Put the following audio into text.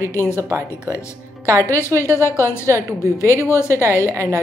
Retains the particles. Cartridge filters are considered to be very versatile and are